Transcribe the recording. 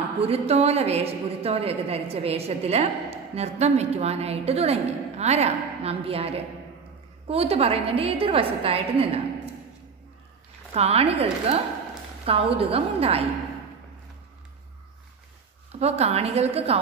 കുരുത്തോലയൊക്കെ ധരിച്ച വേഷത്തിൽ നൃത്തം വയ്ക്കുവാനായിട്ട് തുടങ്ങി. ആരാ? നമ്പ്യാര്. കൂത്ത് പറയുന്നതിന്റെ എതിർവശത്തായിട്ട് നിന്ന് കാണികൾക്ക് കൗതുകമുണ്ടായി. അപ്പോൾ കാണികൾക്ക്